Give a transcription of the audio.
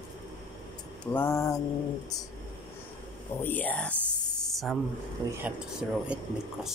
The plant. Oh yes, some we have to throw it because